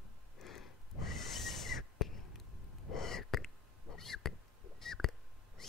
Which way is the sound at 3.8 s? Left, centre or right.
Left.